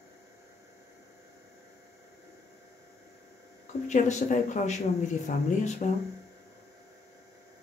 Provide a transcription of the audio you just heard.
Could be jealous of how close you are with your family as well.